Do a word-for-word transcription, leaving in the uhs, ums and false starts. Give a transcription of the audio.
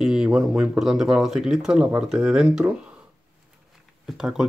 Y bueno, muy importante para los ciclistas, la parte de dentro está